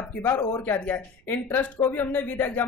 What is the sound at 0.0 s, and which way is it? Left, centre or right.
A woman's voice, left.